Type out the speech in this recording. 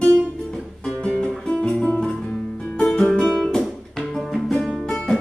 (no speech)